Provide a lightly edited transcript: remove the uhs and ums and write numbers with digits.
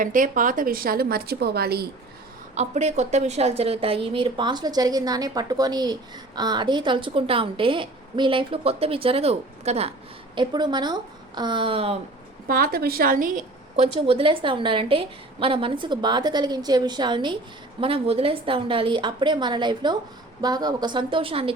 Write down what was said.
అంటే పాత విషయాలు మర్చిపోవాలి. అప్పుడే కొత్త విషయాలు జరుగుతాయి. మీరు పాస్ట్లో జరిగిందానే పట్టుకొని అదే తలుచుకుంటా ఉంటే మీ లైఫ్లో కొత్తవి జరగవు కదా. ఎప్పుడు మనం పాత విషయాల్ని కొంచెం వదిలేస్తూ ఉండాలంటే మన మనసుకు బాధ కలిగించే విషయాల్ని మనం వదిలేస్తూ ఉండాలి. అప్పుడే మన లైఫ్లో బాగా ఒక సంతోషాన్ని.